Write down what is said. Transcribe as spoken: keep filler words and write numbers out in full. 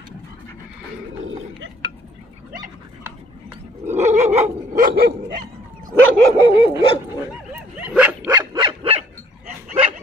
(no speech)